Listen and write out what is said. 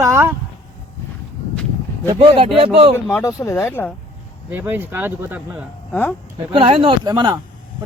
చెప్పు, గట్టి చెప్పు. మాట వస్తలేదా ఇట్లా? రేపటి నుంచి కాలేజీ పోతా అంటున్నా. ఆ? పెట్టుకున్నా ఏందో ఏమన్నా?